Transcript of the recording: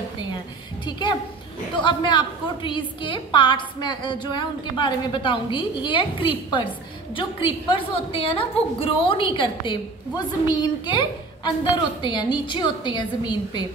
करते हैं, ठीक है। तो अब मैं आपको ट्रीज के पार्ट्स में जो है उनके बारे में बताऊंगी। ये है क्रीपर्स। जो क्रीपर्स होते हैं ना वो ग्रो नहीं करते, वो जमीन के अंदर होते हैं, नीचे होते हैं जमीन पे।